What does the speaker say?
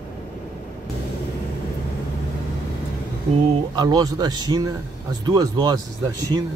A loja da China, as duas lojas da China.